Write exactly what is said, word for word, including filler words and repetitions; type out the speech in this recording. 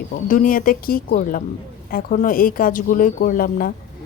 দুনিয়াতে কি করলাম, এখনও এই কাজগুলোই করলাম না।